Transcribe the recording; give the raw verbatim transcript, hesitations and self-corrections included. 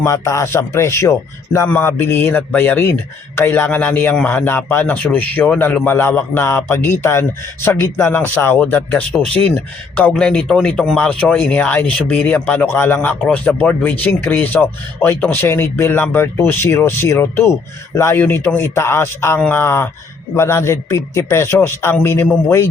Tumataas ang presyo ng mga bilihin at bayarin. Kailangan na niyang mahanapan ng solusyon ang lumalawak na pagitan sa gitna ng sahod at gastusin. Kaugnay nito, nitong Marso, inihain ni Zubiri ang panukalang across the board wage increase o, o itong Senate Bill number two zero zero two. Layo nitong itaas ang ah, one hundred fifty pesos ang minimum wage.